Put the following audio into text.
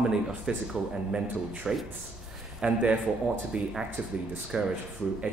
Of physical and mental traits, and therefore ought to be actively discouraged through